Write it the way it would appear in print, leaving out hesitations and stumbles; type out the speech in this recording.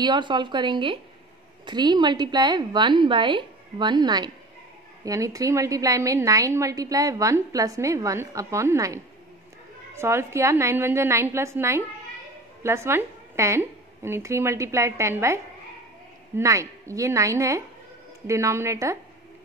और सॉल्व करेंगे 3 multiply 1 by 1 9, यानी 3 मल्टीप्लाई में 9 मल्टीप्लाई 1 प्लस में 1 अपॉन 9। सॉल्व किया 9 1 जा 9 प्लस 9 प्लस 1 10, यानी 3 मल्टीप्लाई 10 बाई 9, ये 9 है डिनोमिनेटर।